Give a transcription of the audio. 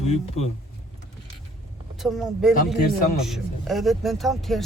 Büyük bu. Tamam, ben Tam tersi anladın bilmiyormuşum. Sen. Evet, ben tam tersi.